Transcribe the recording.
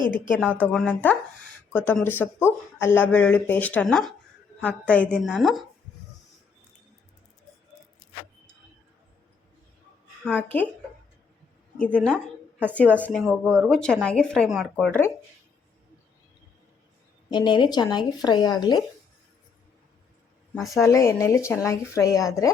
ಇದಕ್ಕೆ ನಾವು ತೊಗೊಂಡಂಥ ಕೊತ್ತಂಬರಿ ಸೊಪ್ಪು, ಅಲ್ಲ ಬೆಳ್ಳುಳ್ಳಿ ಪೇಸ್ಟನ್ನು ಹಾಕ್ತಾಯಿದ್ದೀನಿ ನಾನು. ಹಾಕಿ ಇದನ್ನು ಹಸಿ ವಾಸನೆ ಹೋಗೋವರೆಗೂ ಚೆನ್ನಾಗಿ ಫ್ರೈ ಮಾಡಿಕೊಳ್ರಿ. ಎಣ್ಣೆಯಲ್ಲಿ ಚೆನ್ನಾಗಿ ಫ್ರೈ ಆಗಲಿ. ಮಸಾಲೆ ಎಣ್ಣೆಯಲ್ಲಿ ಚೆನ್ನಾಗಿ ಫ್ರೈ ಆದರೆ.